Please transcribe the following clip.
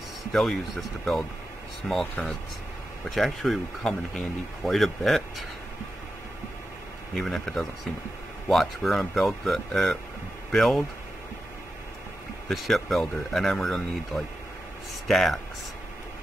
Still use this to build small turrets, which actually will come in handy quite a bit. Even if it doesn't seem. Watch, we're gonna build the shipbuilder, and then we're gonna need like stacks.